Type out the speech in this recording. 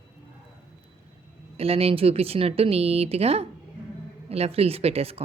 ఇలా నేను చూపించినట్టు నీట్గా ఇలా ఫ్రిల్స్ పెట్టేసుకోండి.